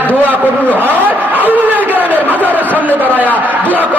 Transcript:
দোয়া কবুল হয় আউলিয়া কেরামের মাজারের সামনে দাঁড়ায়া দোয়া।